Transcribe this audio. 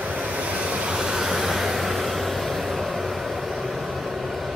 (no speech)